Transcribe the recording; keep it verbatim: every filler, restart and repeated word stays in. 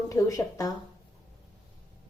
ठेवू शकता.